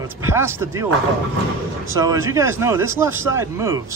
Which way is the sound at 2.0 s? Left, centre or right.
Centre.